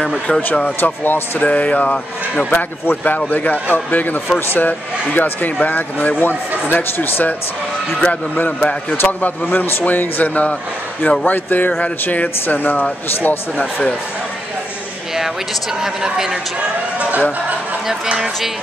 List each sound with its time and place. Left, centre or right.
0.3 s speech: centre
0.7 s speech: left
1.4 s music: left
2.5 s speech: left
8.5 s music: left
9.0 s speech: left
15.8 s speech: centre
16.5 s a sound: right
18.0 s speech: centre